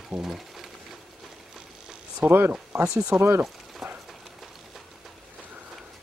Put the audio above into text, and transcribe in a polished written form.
こうも揃えろ、足揃えろ。